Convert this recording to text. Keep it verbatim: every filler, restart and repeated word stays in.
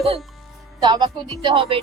তো আমাকেও দিতে হবে।